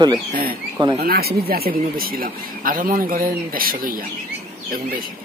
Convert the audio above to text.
হ্যাঁ, মানে 80 আছে এগুলো বেশিলাম, আরো মনে করেন 150 লইয়া এরকম বেশি।